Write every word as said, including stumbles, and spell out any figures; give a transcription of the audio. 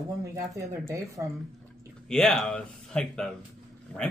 The one we got the other day from... Yeah, it was like the